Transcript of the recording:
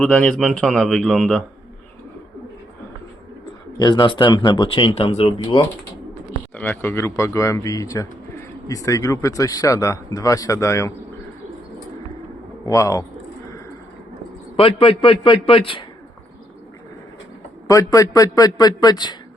Ruda niezmęczona wygląda. Jest następne, bo cień tam zrobiło. Tam jako grupa gołębi idzie. I z tej grupy coś siada. Dwa siadają. Wow. Chodź, chodź, chodź, chodź, chodź. Chodź, chodź, chodź, chodź, chodź, chodź.